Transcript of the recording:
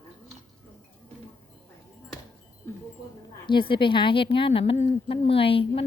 อย่าสิไปหาเฮ็ดงานน่ะมันเมื่อยมัน